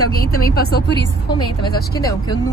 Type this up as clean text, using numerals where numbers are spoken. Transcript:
Alguém também passou por isso, comenta, mas acho que não, porque eu